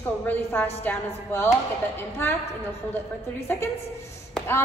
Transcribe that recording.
Go really fast down as well, get that impact, and you'll hold it for 30 seconds.